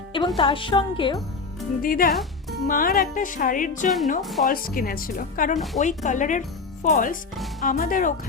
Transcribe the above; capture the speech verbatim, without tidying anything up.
এবং তার সঙ্গেও দিদা মার একটা শাড়ির জন্য ফলস কিনেছিল, কারণ ওই কালারের ফলস আমাদের ওখানে।